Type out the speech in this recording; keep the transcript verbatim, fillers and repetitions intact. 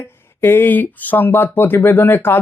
এই সংবাদ প্রতিবেদনে।